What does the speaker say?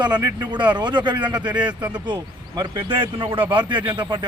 అన్నింటినీ కూడా రోజు ఒక విధంగా తెలియజేసేందుకు మరి పెద్ద ఎత్తున కూడా భారతీయ జనతా పార్టీ.